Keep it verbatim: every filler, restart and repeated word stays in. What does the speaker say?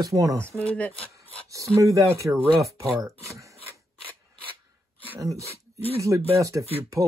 Just wanna Smooth it. smooth out your rough part. And it's usually best if you pull